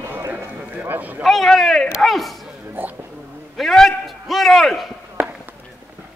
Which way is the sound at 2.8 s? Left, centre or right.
Right.